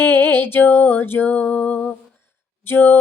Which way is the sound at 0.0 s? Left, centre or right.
Left.